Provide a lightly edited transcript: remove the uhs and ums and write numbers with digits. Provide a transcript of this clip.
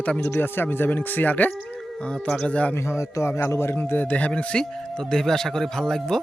আমি যদি আছি আমি যাবে নিচ্ছি আগে, তো আগে যা আমি হয়তো আমি আলুবাড়ির মধ্যে দেখাবে নিচ্ছি, তো দেখবে আশা করি ভাল লাগবো।